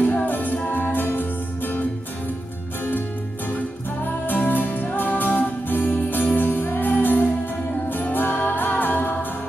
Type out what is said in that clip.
Your tax. I don't need a friend.